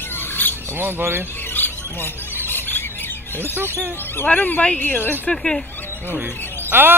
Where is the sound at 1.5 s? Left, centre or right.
Left.